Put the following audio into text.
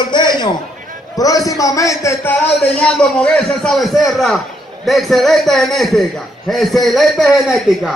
Ordeño. Próximamente estará ordeñando Moguesa esa becerra de excelente genética. Excelente genética.